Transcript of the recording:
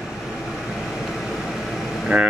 And